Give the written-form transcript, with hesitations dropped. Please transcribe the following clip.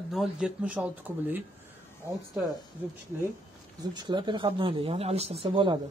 0,76 kubli, 6 ta зубчик li, зубчик lar переходной li, ya'ni alishtirsa bo'ladi.